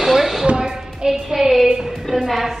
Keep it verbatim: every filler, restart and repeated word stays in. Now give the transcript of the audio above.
Fourth floor, A K A the master.